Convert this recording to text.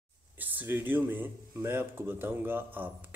इस वीडियो में मैं आपको बताऊंगा आप।